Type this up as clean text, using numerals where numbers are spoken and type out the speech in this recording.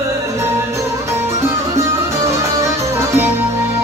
(no speech)